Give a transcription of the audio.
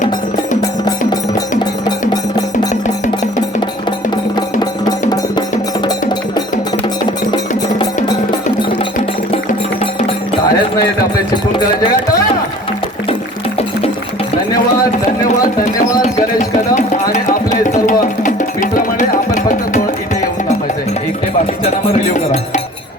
टाळ्याच नाही येत आपल्या चिपळूणकरांच्या का टाळ्या? धन्यवाद, धन्यवाद, धन्यवाद गणेश कदम आणि आपले सर्व मित्रमंडळी. आपण फक्त थोडं इथे येऊन थांबायचं आहे. इथे बाकीच्या नंबर रिलीव्ह करा.